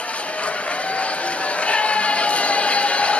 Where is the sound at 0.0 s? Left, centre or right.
Left.